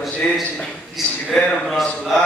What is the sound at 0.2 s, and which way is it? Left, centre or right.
Speech, centre.